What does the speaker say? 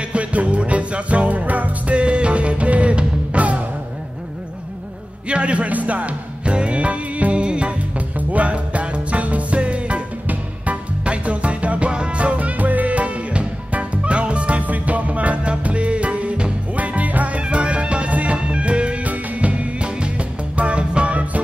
We do this a sound rock steady. You're a different style. Hey, what that you say? I don't see that one some way. Now Skiffy come and I play with the high vibe party. Hey, high vibes.